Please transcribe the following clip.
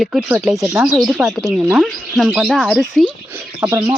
Liquid fertiliser தான். So இது பார்த்துட்டிங்கன்னா நமக்கு வந்து அரிசி அப்புறமா.